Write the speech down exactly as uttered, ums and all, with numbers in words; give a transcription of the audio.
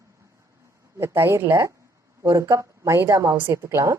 இந்த தயிரில் ஒரு கப் மைதா மாவு சேர்த்துக்கலாம்.